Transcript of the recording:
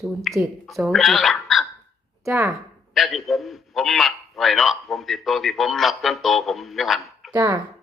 07 27 จ้า แต่ที่ผมมักไว้เนาะ ผมติดโตที่ผมมักส่วนโตผมอยู่หั่น จ้า